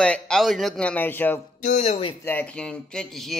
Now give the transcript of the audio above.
I was looking at myself through the reflection just to see.